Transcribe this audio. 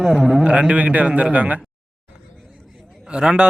2 wicket இழந்திருக்காங்க. ரெண்டாவது.